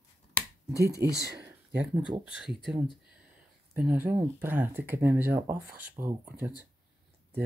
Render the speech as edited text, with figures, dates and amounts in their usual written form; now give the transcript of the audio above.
Dit is, ja, ik moet opschieten, want ik ben nou zo aan het praten. Ik heb met mezelf afgesproken dat de